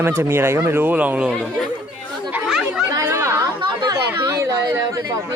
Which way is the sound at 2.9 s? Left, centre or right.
Right.